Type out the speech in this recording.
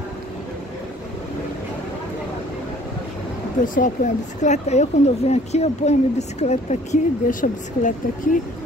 O pessoal põe a bicicleta. Eu, quando eu venho aqui, eu ponho a minha bicicleta aqui, deixo a bicicleta aqui.